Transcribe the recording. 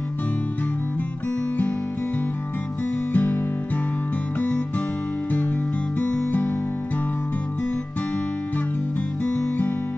(no speech)